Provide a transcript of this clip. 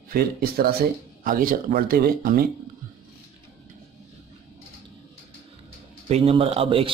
फिर इस तरह से आगे बढ़ते हुए हमें पेज नंबर अब एक।